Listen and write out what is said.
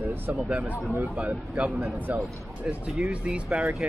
Some of them is removed by the government itself. Is to use these barricades.